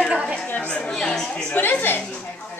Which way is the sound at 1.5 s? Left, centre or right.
Left.